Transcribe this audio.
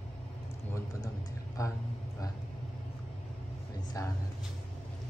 Ngôn pun ꞌnọng ꞌchí ꞌpán ꞌva. Pay sa ꞌnớ.